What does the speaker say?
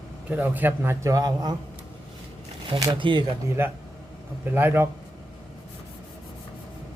จดเอาแคปหน้าจอเอา 6 นาทีก็ดีแล้ว บ่เป็นไรดอก